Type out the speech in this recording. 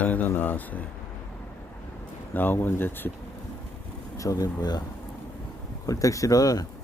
장에서 나왔어요. 나오고 이제 집 저기 뭐야 콜택시를.